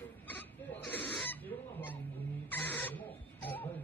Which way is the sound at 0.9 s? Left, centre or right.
Centre.